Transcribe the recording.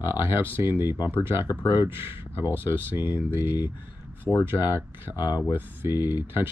I have seen the bumper jack approach. I've also seen the floor jack with the tension.